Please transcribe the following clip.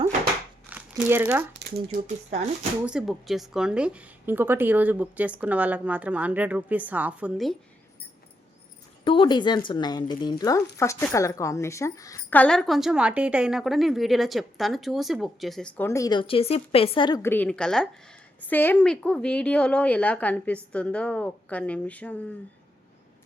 క్లియర్గా నేను చూపిస్తాను, చూసి బుక్ చేసుకోండి. ఇంకొకటి, ఈరోజు బుక్ చేసుకున్న వాళ్ళకి మాత్రం 100 రూపీస్ ఆఫ్ ఉంది. టూ డిజైన్స్ ఉన్నాయండి దీంట్లో. First colour combination, colour కొంచెం అటు ఇటు అయినా కూడా నేను వీడియోలో చెప్తాను, చూసి బుక్ చేసేసుకోండి. ఇది వచ్చేసి పెసరు green colour. Same మీకు వీడియోలో ఎలా కనిపిస్తుందో ఒక్క నిమిషం.